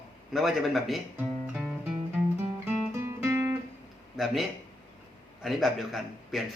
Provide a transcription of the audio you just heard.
ไม่ว่าจะเป็นแบบนี้ แบบนี้ อันนี้แบบเดียวกันเปลี่ยน